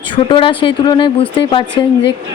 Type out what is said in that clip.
ছোটরা সেই তুলনায় বুঝতেই পারছেন যে।